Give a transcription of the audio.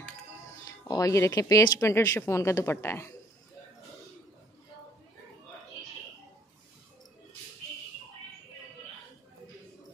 और ये देखें paste printed chiffon का दुपट्टा है।